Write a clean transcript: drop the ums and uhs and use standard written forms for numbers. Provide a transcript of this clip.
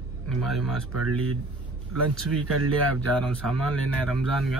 नमाज वमाज पढ़ ली, लंच भी कर लिया। अब जा रहा हूँ सामान लेना है रमज़ान का।